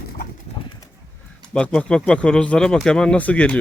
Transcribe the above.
Bak bak bak bak, horozlara bak hemen nasıl geliyor.